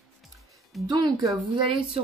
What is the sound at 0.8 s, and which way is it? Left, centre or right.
Speech, centre.